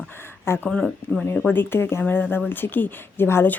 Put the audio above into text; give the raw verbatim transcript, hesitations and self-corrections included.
এখনও মানে ওদিক থেকে ক্যামেরা দাদা বলছে কি যে ভালো।